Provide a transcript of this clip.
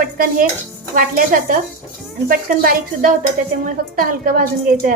पटकन हे वाटल्या जातं आणि पटकन बारीक सुद्धा होतं, त्याच्यामुळे फक्त हलकं भाजून घ्यायचं आहे.